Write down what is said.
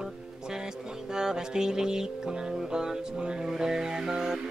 Sest igavesti liikuv on suuremad.